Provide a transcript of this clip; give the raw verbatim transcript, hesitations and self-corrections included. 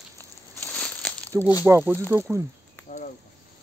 Tí gbogbo àpótí tó kù ní.